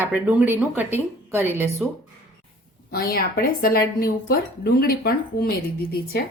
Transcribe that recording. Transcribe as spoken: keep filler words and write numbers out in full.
આપણે ડુંગળીનું કટિંગ કરી લેશું. અહીંયા આપણે સલાડની ઉપર ડુંગળી પણ ઉમેરી દીધી છે.